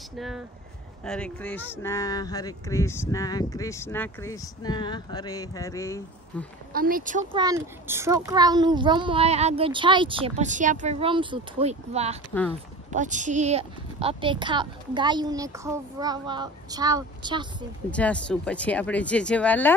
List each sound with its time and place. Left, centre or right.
1.0 s speech: centre
6.7 s speech: right
7.3 s a child's voice: centre
17.9 s speech: centre